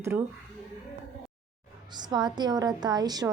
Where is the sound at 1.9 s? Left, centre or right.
Centre.